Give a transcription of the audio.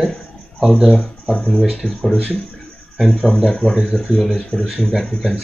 How the urban waste is producing, and from that what is the fuel is producing, that we can.